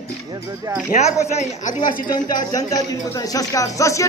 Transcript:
यहाँको चाहिँ आदिवासी जनजातिहरूको चाहिँ संस्कार संस्कृति।